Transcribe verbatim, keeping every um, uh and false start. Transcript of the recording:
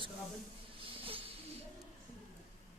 Корабль.